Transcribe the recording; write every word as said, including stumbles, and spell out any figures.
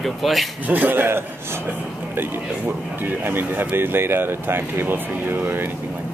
Go play. But, uh, do, I mean, have they laid out a timetable for you or anything like that?